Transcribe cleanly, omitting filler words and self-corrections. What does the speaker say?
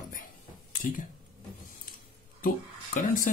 दें, ठीक है। तो करंट से।